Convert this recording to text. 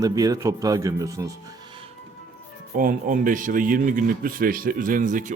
Bir yere toprağa gömüyorsunuz. 10, 15 ya da 20 günlük bir süreçte üzerinizdeki